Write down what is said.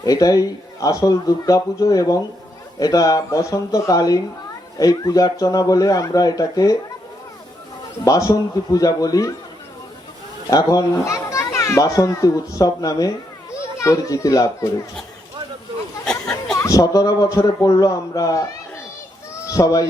এটাই আসল দুর্গাপুজো এবং এটা বসন্তকালীন এই পূজার্চনা বলে আমরা এটাকে বাসন্তী পূজা বলি। এখন বাসন্তী উৎসব নামে পরিচিতি লাভ করেছে। 17 বছরে পড়লো আমরা সবাই।